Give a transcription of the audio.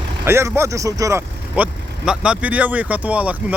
А я ж бачу, що вчора от на пір'євих отвалах, ну, на